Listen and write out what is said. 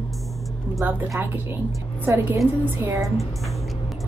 Love the packaging. So to get into this hair,